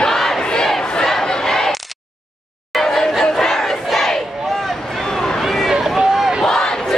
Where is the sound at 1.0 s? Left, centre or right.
Centre.